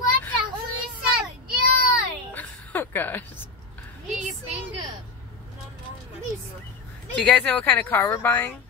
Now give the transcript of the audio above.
Oh gosh. Get your finger. Do you guys know what kind of car we're buying?